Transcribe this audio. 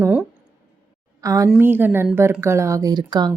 ஆன்மீக நண்பர்களாக இருக்காங்க.